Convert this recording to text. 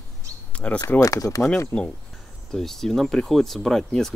Раскрывать этот момент, ну, то есть нам приходится брать несколько.